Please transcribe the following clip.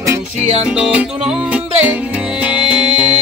Pronunciando tu nombre.